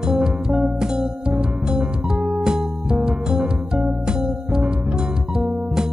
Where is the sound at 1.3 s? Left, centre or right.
Centre.